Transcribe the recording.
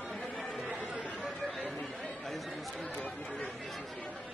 I supposed to job.